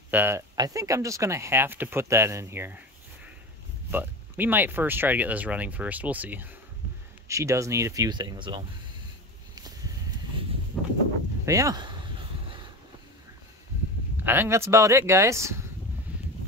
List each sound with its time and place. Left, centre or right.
0.1 s speech: centre
3.9 s speech: centre
10.8 s a sound: centre
11.4 s speech: centre
14.2 s speech: centre
16.1 s a sound: centre